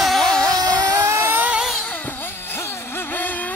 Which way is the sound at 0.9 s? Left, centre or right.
Right.